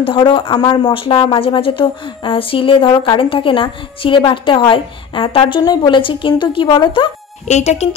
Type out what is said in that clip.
ধরো আমার মশলা মাঝে মাঝে তো শিলে ধরো কারেন্ট থাকে না, শিলে বাটতে হয়, তার জন্যই বলেছি। কিন্তু কি বলো তো, এইটা কিন্তু।